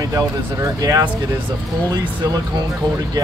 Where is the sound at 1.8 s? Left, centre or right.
Right.